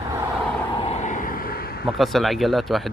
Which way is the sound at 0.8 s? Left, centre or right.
Left.